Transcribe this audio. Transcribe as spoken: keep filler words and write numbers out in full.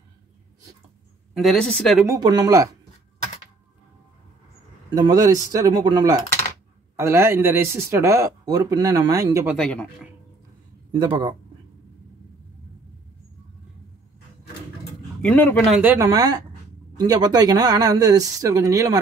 இந்த ரெசிஸ்டரை ரிமூவ் பண்ணோம்ல, இந்த முதல் ரெசிஸ்டர் ரிமூவ் பண்ணோம்ல, அதில் இந்த ரெசிஸ்டரோட ஒரு பின்னை நம்ம இங்கே பற்ற வைக்கணும், இந்த பக்கம். இன்னொரு பின்னை வந்து நம்ம இங்கே பற்ற வைக்கணும். ஆனால் வந்து ரெசிஸ்டர் கொஞ்சம் நீளமாக.